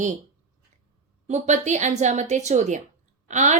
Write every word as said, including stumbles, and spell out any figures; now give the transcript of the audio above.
മുപ്പത്തി അഞ്ചാമത്തെ ചോദ്യം. ആർ.